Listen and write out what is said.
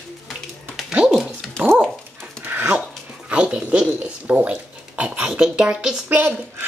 My name is Bo. Hi, I the littlest boy, and I the darkest red.